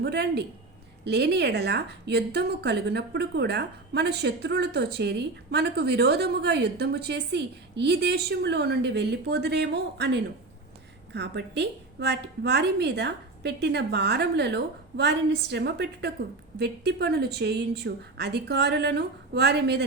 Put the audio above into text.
రండి. లేని ఎడల యుద్ధము కలుగునప్పుడు కూడా మన శత్రువులతో చేరి మనకు విరోధముగా యుద్ధము చేసి ఈ దేశములో నుండి వెళ్ళిపోదురేమో అనెను. కాబట్టి వారి మీద పెట్టిన భారములలో వారిని శ్రమ పెట్టుటకు వెట్టి పనులు చేయించు అధికారులను వారి మీద.